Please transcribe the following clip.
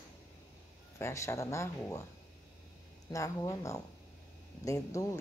Foi achada na rua. Na rua não, dentro do